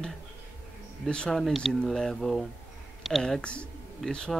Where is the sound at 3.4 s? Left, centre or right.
Left.